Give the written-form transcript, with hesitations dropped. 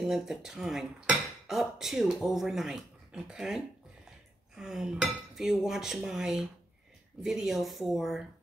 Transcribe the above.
Length of time, up to overnight, okay? If you watch my video for